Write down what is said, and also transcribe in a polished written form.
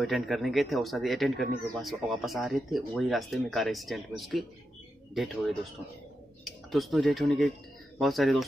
Attend करने गए थे और शादी अटेंड करने के बाद वापस आ रहे थे, वही रास्ते में कार एक्सीडेंट में उसकी डेथ हो गई दोस्तों। दोस्तों डेथ होने के बहुत सारे दोस्तों।